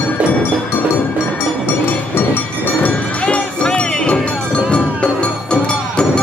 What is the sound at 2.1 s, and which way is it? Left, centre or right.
Train, left.